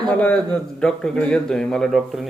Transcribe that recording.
मला डॉक्टरकडे गेलतो मी, मला डॉक्टरनी.